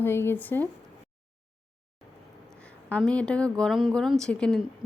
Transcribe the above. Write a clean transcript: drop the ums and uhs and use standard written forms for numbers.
হয়ে গেছে। আমি এটাকে গরম গরম ছেঁকে।